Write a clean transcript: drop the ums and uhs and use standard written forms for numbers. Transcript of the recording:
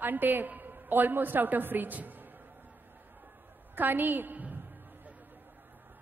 అంటే almost out of reach. కానీ.